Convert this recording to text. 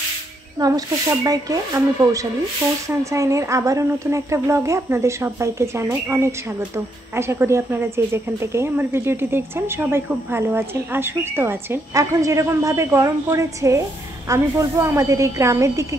নমস্কার সবাইকে, আমি পৌষালী, পৌষ সানশাইনের আবারও নতুন একটা ব্লগে আপনাদের সবাইকে জানাই অনেক স্বাগত। আশা করি আপনারা যে যেখান থেকে আমার ভিডিওটি দেখছেন সবাই খুব ভালো আছেন আর সুস্থ আছেন। এখন যেরকমভাবে গরম পড়েছে, আমি বলবো আমাদের এই গ্রামের দিকে।